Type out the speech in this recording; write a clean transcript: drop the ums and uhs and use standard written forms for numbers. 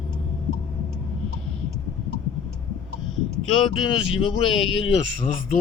Gördüğünüz gibi buraya geliyorsunuz.